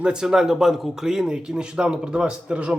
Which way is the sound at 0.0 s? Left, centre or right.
Centre.